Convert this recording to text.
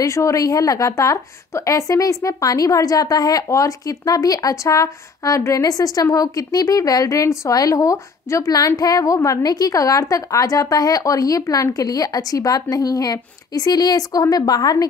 बारिश हो रही है लगातार, तो ऐसे में इसमें पानी भर जाता है और कितना भी अच्छा ड्रेनेज सिस्टम हो, कितनी भी well drained soil हो, जो प्लांट है वो मरने की कगार तक आ जाता है और ये प्लांट के लिए अच्छी बात नहीं है। इसीलिए इसको हमें बाहर।